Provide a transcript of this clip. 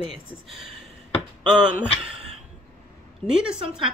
Finances. Needing some type